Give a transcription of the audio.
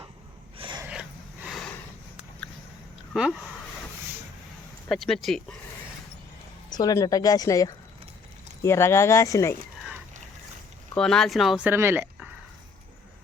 పచ్చిమిర్చి చూడండి ఎట్ట కాసినాయో, ఎర్రగా కాసినాయి. కొనాల్సిన అవసరమే లే.